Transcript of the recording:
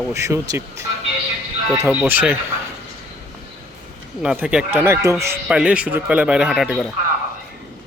অবশ্যই উচিত কোথাও বসে না থেকে একটা না একটু পাইলে সুযোগ পেলে বাইরে হাঁটাহাঁটি করা।